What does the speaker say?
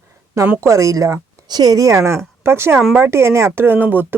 നമുക്കും അറിയില്ല. ശരിയാണ്, പക്ഷെ അമ്പാട്ടി എന്നെ അത്രയൊന്നും.